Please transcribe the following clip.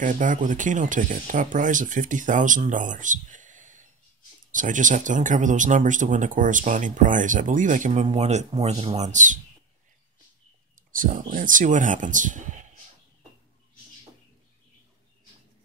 Guy back with a Keno ticket, top prize of $50,000. So I just have to uncover those numbers to win the corresponding prize. I believe I can win one more than once. So let's see what happens.